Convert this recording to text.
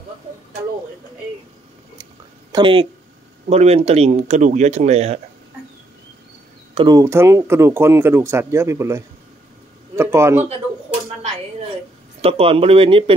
ก็คงกะโหลกไอ้ ทำไม บริเวณตลิ่งกระดูกเยอะจังเลยฮะ กระดูกทั้งกระดูกคนกระดูกสัตว์เยอะไปหมดเลย แต่ก่อน กระดูกคนมันไหนเลย แต่ก่อนบริเวณนี้เป็น